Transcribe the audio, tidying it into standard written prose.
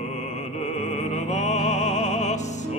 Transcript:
Wasser.